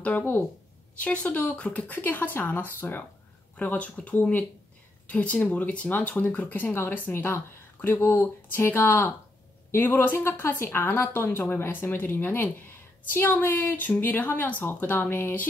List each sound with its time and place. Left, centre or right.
0.9 s a woman's voice: left